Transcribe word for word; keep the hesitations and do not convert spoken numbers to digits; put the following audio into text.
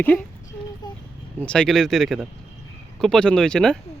দেখি, সাইকেলের রেখে দাও। খুব পছন্দ হয়েছে না?